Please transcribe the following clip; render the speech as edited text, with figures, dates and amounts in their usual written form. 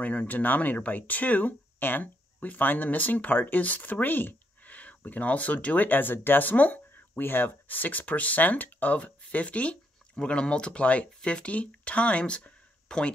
And denominator by 2, and we find the missing part is 3. We can also do it as a decimal. We have 6% of 50. We're going to multiply 50 times 0.6.